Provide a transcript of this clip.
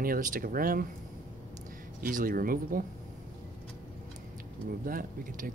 Any other stick of RAM, easily removable. Remove that. We can take